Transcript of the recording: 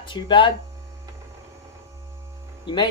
Too bad. You may